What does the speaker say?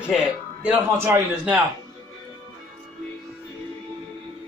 Kit. Get off my trainers now.